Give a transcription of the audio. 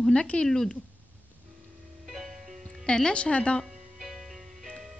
وهنا كاين le dos. علاش هذا؟